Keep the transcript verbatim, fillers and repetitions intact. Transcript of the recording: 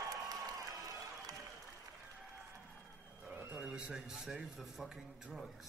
I thought he was saying save the fucking drugs.